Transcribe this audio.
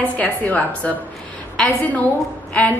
कैसे हो आप सब? As you know and